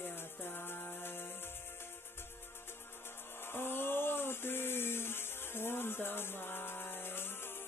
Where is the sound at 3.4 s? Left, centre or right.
Left.